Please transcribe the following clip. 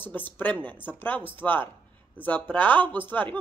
Osobe spremne za pravu stvar. Za pravu stvar. Imam